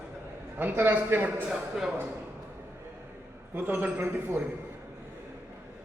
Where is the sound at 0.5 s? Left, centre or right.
Right.